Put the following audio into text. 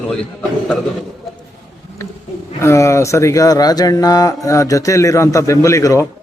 ಹೋಗಿಲ್ಲ, ನಮ್ಮನ್ನು ಕರೆದು. ಸರ್, ಈಗ ರಾಜಣ್ಣ ಜೊತೆಯಲ್ಲಿರುವಂಥ ಬೆಂಬಲಿಗರು.